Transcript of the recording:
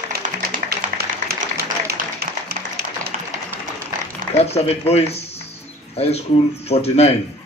Kapsabet Boys High School 49.